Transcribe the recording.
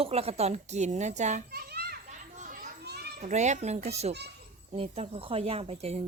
กแล้วก็ตอนกินนะจ๊ะ แป๊บนึงก็สุก นี่ต้องค่อยๆย่างไปใจเ